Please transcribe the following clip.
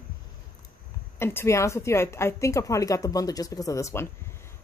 And to be honest with you, I think I probably got the bundle just because of this one.